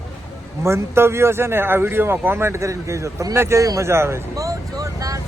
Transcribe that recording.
મંતવ્યો છે ને, આ વિડીયોમાં કોમેન્ટ કરીને કહેજો, તમને કેવી મજા આવે છે? બહુ જોરદાર.